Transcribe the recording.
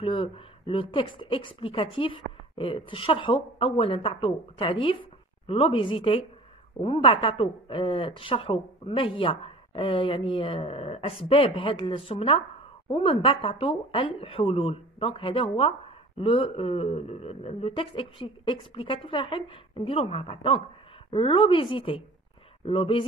Le texte explicatif تشرحوا اولا، تعطوا تعريف l'obésité، ومن بعد تعطوا تشرحوا ما هي يعني أسباب هذه السمنة، ومن بعد تعطوا الحلول. Donc هذا هو le texte explicatif اللي راح نديروه مع بعض. Donc l'obésité.